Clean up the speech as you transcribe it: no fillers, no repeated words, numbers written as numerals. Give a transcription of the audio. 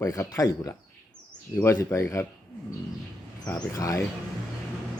ไปขับไทยพุ่นละ หรือว่าสิไปครับ ขาไปขาย